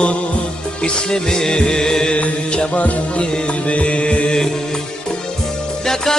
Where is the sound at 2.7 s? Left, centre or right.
Left.